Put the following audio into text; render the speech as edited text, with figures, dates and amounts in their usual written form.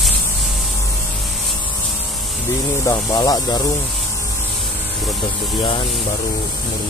Jadi ini udah balak garung, Brother Durian baru.